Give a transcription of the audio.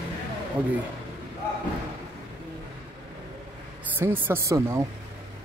Olha aí. Sensacional.